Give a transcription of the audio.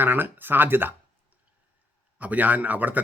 സാധ്യത. അപ്പോൾ ഞാൻ അവിടുത്തെ